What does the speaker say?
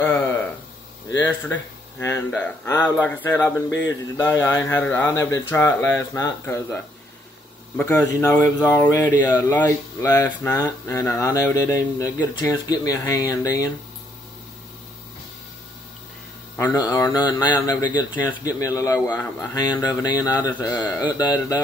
Yesterday, and like I said, I've been busy today. I ain't had it. I never did try it last night because you know it was already late last night, and I never did even get a chance to get me a hand in. Or nothing now. I never did get a chance to get me a little a hand of it in. I just updated.